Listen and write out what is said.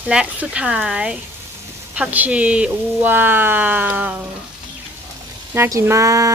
และสุดท้าย ผักชี ว้าว น่ากินมา